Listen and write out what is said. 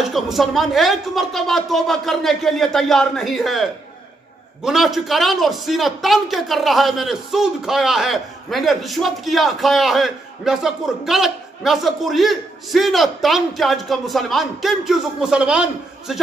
آج کا مسلمان ایک مرتبہ توبہ کرنے کے لیے تیار نہیں ہے۔ گناہ چھُ کران اور سینہ تان کے کر رہا ہے، میں نے سود کھایا ہے، میں نے رشوت کھایا ہے، مےٚ ہسا کوٚر غلط، مےٚ ہسا کوٚر یہِ، سینہ تان کے۔ آج کا مسلمان کمہِ چیٖزُک مسلمان؟ سُہ چھا